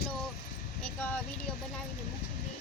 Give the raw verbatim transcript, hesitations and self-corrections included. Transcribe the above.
એક વિડીયો બનાવીને મૂકી દઈએ.